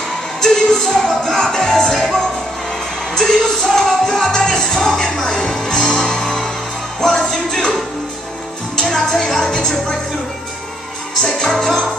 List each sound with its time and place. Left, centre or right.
0.4 s music: centre
3.2 s music: centre
5.2 s speech: left
5.7 s music: centre
7.3 s speech: left
8.7 s music: centre
9.4 s speech: centre
11.2 s music: centre